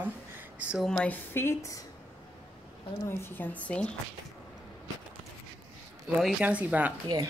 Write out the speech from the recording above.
So my feet, I don't know if you can see. Well, you can see, but yeah.